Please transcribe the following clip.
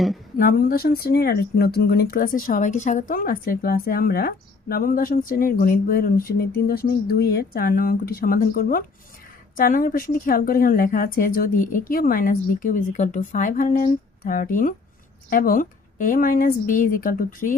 নবম দশম শ্রেণীর আরেকটি নতুন গণিত ক্লাসে সবাইকে স্বাগতম। আজকের ক্লাসে আমরা নবম দশম শ্রেণীর গণিত বইয়ের অনুশীলনী 3.2 এর 4 নং অঙ্কটি সমাধান করব। 4 নংয়ের প্রশ্নটি খেয়াল করে এখানে লেখা আছে, যদি a cube minus b cube is equal to 513 এবং a minus b is equal to 3।